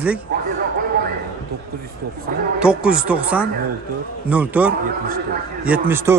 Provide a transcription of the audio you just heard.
990 990 04 04 74. 74.